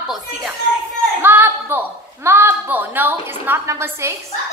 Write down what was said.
Sit down. Marble. Marble. No, it's not number 6.